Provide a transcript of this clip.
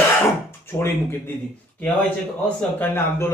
છોડી મૂકી દીધી. કહેવાય છે કે અસહકારના આંદોલન.